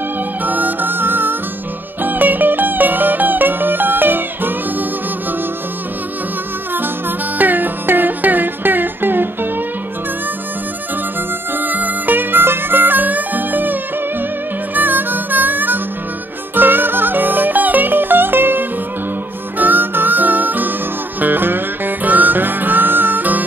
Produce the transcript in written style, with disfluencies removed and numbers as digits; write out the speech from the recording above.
(no speech)